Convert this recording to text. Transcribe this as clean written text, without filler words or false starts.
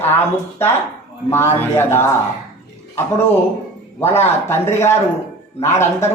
ఆముక్త మాల్యద. అప్పుడు వాళ్ళ తండ్రి గారు నాడందరూ.